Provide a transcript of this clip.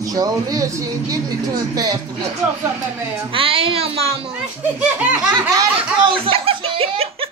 Sure is. She ain't giving it to him fast enough. Close up, baby. I am, Mama. She got it close up, Shad.